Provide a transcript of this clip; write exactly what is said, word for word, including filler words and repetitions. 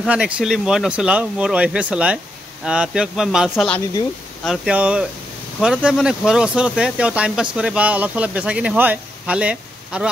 এখন একচুৱেলি মই নচলাওঁ, মোৰ ৱাইফে চলায়। তেওঁক মই মাল চাল আনি দিওঁ আৰু তেওঁ ঘৰতে, মানে ঘৰৰ ওচৰতে তেওঁ টাইম পাছ কৰে বা অলপ চলপ বেচাকিনি হয় ভালে। আৰু।